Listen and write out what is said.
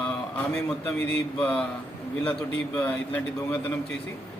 ఆమె మొత్తం ఇది వీళ్ళతోటి ఇట్లాంటి దొంగతనం చేసి.